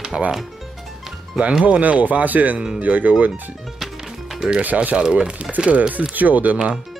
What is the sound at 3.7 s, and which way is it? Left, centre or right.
Music, centre.